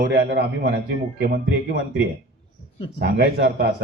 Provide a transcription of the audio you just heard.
आल्यावर आम्ही म्हणायचो मुख्यमंत्री आहे की मंत्री आहे. सांगायचा अर्थ असा.